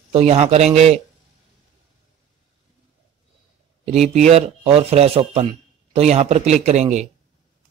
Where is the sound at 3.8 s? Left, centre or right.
Right.